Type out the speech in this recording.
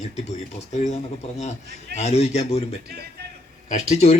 ഞെട്ടിപ്പോയി. പുസ്തകം എഴുതാന്നൊക്കെ പറഞ്ഞാൽ ആലോചിക്കാൻ പോലും പറ്റില്ല. കഷ്ടിച്ച് ഒരു